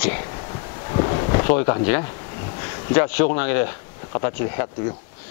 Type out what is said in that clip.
そういう感じね。じゃあ四方投げで形でやってみよう。